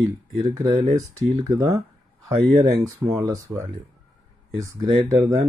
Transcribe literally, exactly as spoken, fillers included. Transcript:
இருக்கிறதுலே ஸ்டீலுக்கு தான் higher Young's modulus value is greater than.